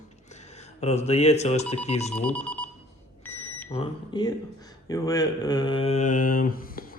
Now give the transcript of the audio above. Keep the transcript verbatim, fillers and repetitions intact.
Роздається ось такий звук. О, і, і ви е,